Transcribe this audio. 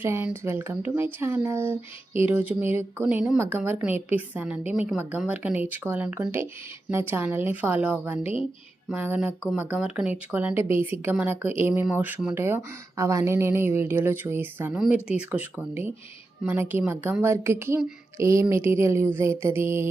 Friends, welcome to my channel. ఈరోజు మీకు నేను మగ్గం వర్క్ నేర్పిస్తానండి. మీకు మగ్గం వర్క్ నేర్చుకోవాలనుకుంటే నా ఛానల్ని ఫాలో అవ్వండి. మనకు మగ్గం వర్క్ నేర్చుకోవాలంటే బేసిక్గా మనకు ఏమేమి అవసరం ఉంటాయో అవన్నీ నేను ఈ వీడియోలో చూపిస్తాను, మీరు తీసుకొచ్చుకోండి. మనకి మగ్గం వర్క్కి ఏ మెటీరియల్ యూజ్ అవుతుంది,